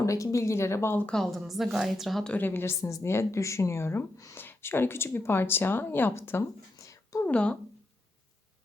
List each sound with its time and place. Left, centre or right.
0.0 s speech: left
1.0 s a woman's voice: centre
2.4 s speech: left
6.7 s a sound: left
7.3 s speech: left